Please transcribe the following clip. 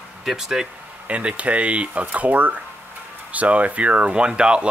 Dipstick indicate a quart. So if you're one dot